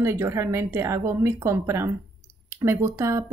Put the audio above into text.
Donde yo realmente hago mis compras. Me gusta.